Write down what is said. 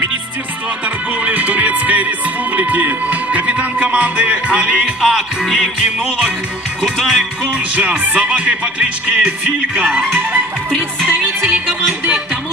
Министерство торговли Турецкой Республики, капитан команды Али Ак и кинолог Кутай Конжа с собакой по кличке Филька. Представители команды.